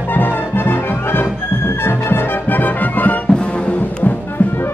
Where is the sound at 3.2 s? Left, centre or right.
Centre.